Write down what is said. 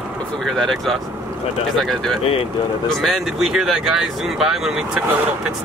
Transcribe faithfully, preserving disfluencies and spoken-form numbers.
Hopefully we hear that exhaust. He's not gonna do it. He ain't doing it this But man, did we hear that guy zoom by when we took the little pit